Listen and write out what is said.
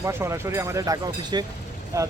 বা সরাসরি আমাদের ঢাকা অফিসে।